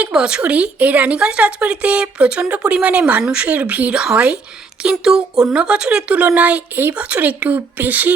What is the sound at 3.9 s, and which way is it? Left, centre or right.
Speech, centre.